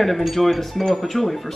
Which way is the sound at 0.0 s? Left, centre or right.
Centre.